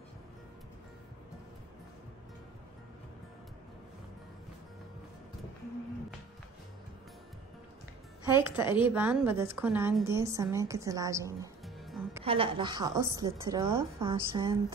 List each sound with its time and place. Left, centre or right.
8.3 s a woman's voice: centre
12.2 s a woman's voice: centre